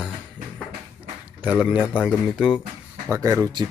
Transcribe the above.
Dalamnya tanggem itu pakai ruji